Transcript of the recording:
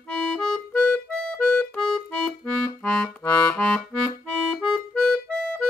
(no speech)